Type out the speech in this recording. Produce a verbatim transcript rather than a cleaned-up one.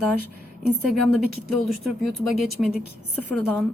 Instagram'da bir kitle oluşturup YouTube'a geçmedik. Sıfırdan.